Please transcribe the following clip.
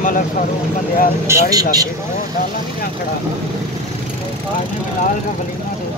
मलक फारूक बंदियाल की गाड़ी लग गई, वो डाला नहीं यहाँ खड़ा। आज बिलाल का वलीमा।